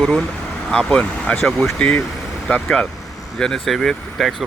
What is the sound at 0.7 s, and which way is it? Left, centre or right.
Speech, centre.